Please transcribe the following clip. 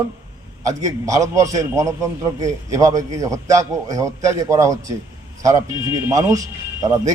আজকে ভারতবর্ষের গণতন্ত্রকে এভাবে হত্যা যে করা হচ্ছে, সারা পৃথিবীর মানুষ তারা।